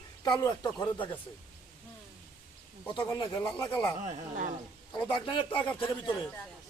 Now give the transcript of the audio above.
কালো একটা খড়ের দাগ আছে। কথা কন না, লাল না কালা? কালো দাগ নাই একটা আগার থেকে ভিতরে।